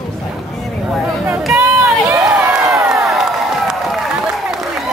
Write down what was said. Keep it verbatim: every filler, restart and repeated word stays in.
Anyway. Go! Yeah!